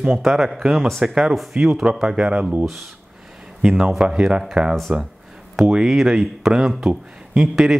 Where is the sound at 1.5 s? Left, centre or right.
Right.